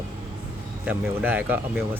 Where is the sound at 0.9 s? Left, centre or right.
Centre.